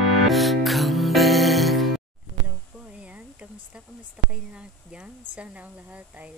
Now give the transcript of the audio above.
Come back. Hello po, ayan. Kamusta, kamusta kayo lahat dyan? Sana ang lahat ay